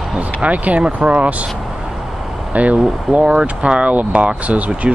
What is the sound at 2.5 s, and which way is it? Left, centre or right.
Speech, right.